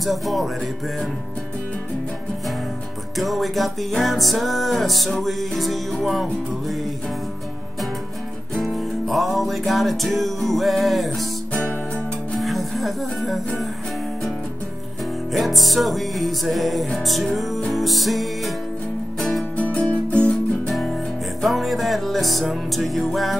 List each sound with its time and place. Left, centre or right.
0.0 s music: centre
3.2 s music: centre
8.5 s music: centre
12.4 s music: centre
15.3 s music: centre
19.5 s music: centre
21.4 s music: centre